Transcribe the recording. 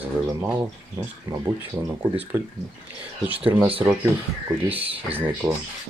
Злили мало, ну, мабуть, воно кудись за 14 років кудись зникло.